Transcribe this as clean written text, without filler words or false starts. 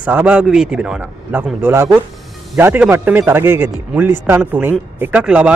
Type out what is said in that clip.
සහභාගී වී තිබෙනවා නම් ලකුණු 12කුත් ජාතික මට්ටමේ තරගයකදී මුල් ස්ථාන තුනෙන් එකක් ලබා.